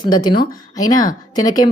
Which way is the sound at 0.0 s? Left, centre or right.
Centre.